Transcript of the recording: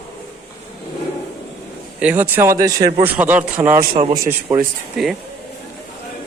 এই হচ্ছে আমাদের শেরপুর সদর থানার সর্বশেষ পরিস্থিতি।